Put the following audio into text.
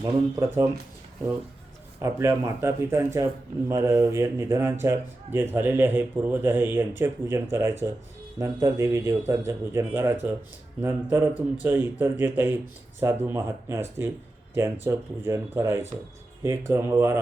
म्हणून प्रथम आपल्या मातापित्यांच्या निधनांच्या जे झालेले आहे पूर्वज आहे यांचे पूजन करायचं, नंतर देवी देवतांचं पूजन करायचं, नंतर तुमचं इतर जे काही साधू महात्मे असतील त्यांचं पूजन करायचं. हे क्रमवार.